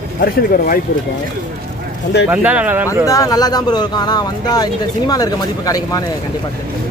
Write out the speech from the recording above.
அரசியலுக்கு வர வாய்ப்பு இருக்கும். வந்தா நல்லா தான். வந்தா நல்லா தான் ப்ரோ இருக்கும். ஆனால் வந்தா இந்த சினிமாவில் இருக்க மதிப்பு கிடைக்குமான்னு கண்டிப்பாக தெரியும்.